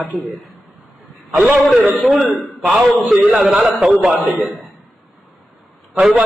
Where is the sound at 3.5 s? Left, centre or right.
Centre.